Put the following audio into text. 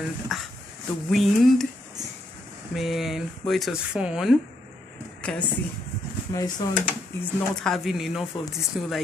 The wind, man, but it was fun. You can see my son is not having enough of the snow.